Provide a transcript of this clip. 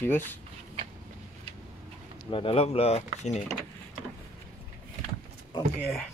Fuse belah dalam, belah sini. Oke.